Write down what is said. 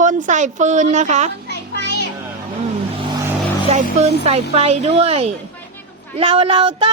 คนใส่ฟืนนะคะ ใส่ไฟ ใส่ฟืนใส่ไฟด้วย เราต้อง